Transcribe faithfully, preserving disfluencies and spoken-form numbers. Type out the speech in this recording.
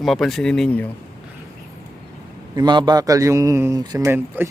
Kung mapansin ninyo, may mga bakal yung cement. Ay,